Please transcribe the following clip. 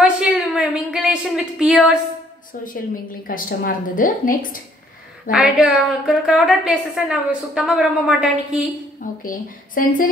Social minglation with peers. Social mingling கஷ்டமாக இருந்தது. Next. And crowded பிளேசஸை நான் சுத்தமாக விரும்ப மாட்டேன் அன்னைக்கு. ஓகே. சென்சரி.